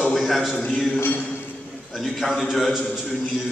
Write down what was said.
We have a new county judge and two new